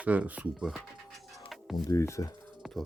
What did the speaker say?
Це супер. Вон дивіться. Так.